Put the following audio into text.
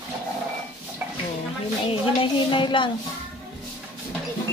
Oh, hinay-hinay lang.